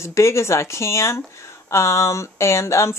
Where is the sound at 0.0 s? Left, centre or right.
Left.